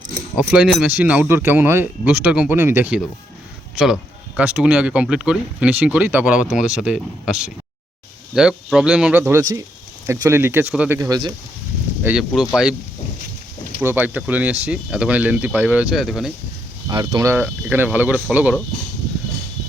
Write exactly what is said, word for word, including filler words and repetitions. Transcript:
অফলাইনের machine outdoor কেমন হয় blue star company আমি দেখিয়ে দেবো। চলো কাজটুকুনি আগে কমপ্লিট করি, ফিনিশিং করি, তারপর আবার তোমাদের সাথে আসছি। যাই হোক, প্রবলেম আমরা ধরেছি, অ্যাকচুয়ালি লিকেজ কোথা থেকে হয়েছে। এই যে পুরো পাইপ, পুরো পাইপটা খুলে নিয়ে এসেছি, এতখানি লেন্থি পাইপ রয়েছে এতখানি। আর তোমরা এখানে ভালো করে ফলো করো।